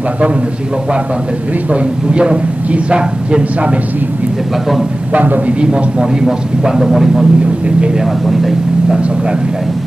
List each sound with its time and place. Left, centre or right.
1.7 s a man's voice: right
5.1 s a man's voice: right
5.6 s a man's voice: right
6.2 s speech: centre